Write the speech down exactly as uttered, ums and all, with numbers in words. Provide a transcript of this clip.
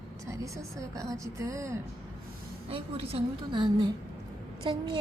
잘 있었어요, 강아지들. 아이고, 우리 장미도 나왔네. 장미야.